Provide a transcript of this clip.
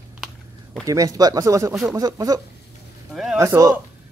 Okey, Mes, cepat masuk, masuk, masuk, masuk, masuk. Masuk.